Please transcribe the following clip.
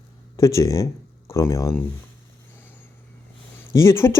됐지? 그러면 이게 초점.